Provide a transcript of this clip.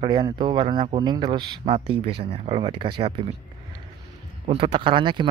Kalian itu warnanya kuning terus mati biasanya kalau nggak dikasih APMix. Untuk takarannya gimana?